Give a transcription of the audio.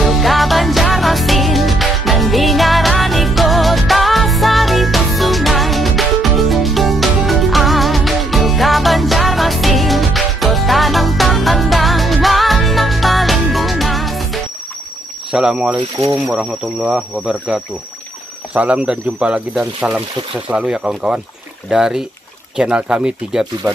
Ka Banjarmasin, nang dingarani kota saribu sungai. Ayo ka Banjarmasin, kota nang tapandang wan nang paling bungas. Assalamualaikum warahmatullahi wabarakatuh. Salam dan jumpa lagi dan salam sukses selalu ya kawan-kawan dari channel kami 3 Pipa.